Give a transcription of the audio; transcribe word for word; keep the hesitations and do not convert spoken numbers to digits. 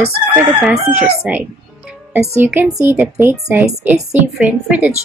For the passenger side. As you can see, the plate size is different for the